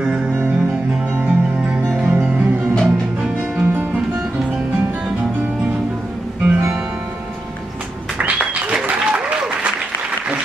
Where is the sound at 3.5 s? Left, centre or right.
Right.